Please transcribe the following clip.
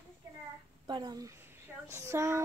But, so.